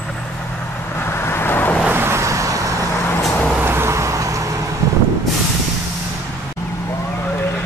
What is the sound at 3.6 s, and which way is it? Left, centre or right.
Vehicle, right.